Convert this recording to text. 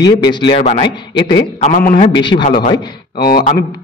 দিয়ে base layer বানাই, এতে আমার মনে হয় বেশি ভালো হয়। আমি।